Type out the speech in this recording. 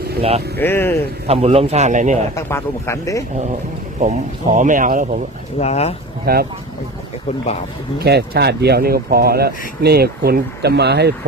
เหรอ เออ ทำบุญร่วมชาติอะไรเนี่ย ตักบาตรร่วมขันเด้ เออผมขอไม่เอาแล้วผม เหรอ ครับ ไอ้คนบาป แค่ชาติเดียวนี่ก็พอแล้ว นี่คุณจะมาให้